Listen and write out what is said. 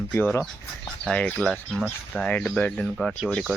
Pure હા, એક class મસ્ત હાઈટ બેડ કાઠિયાવાડી.